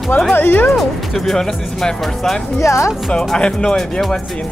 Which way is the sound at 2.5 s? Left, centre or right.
Left.